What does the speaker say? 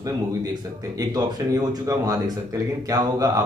में मूवी देख सकते हैं। एक तो ऑप्शन ये हो चुका, वहां देख सकते हैं। लेकिन क्या होगा, आप